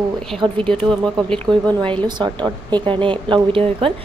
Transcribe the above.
শেষত ভিডিঅ'টো মই কমপ্লিট কৰিব নোৱাৰিলোঁ শ্বৰ্টত, সেইকাৰণে লং ভিডিঅ' হৈ গ'ল।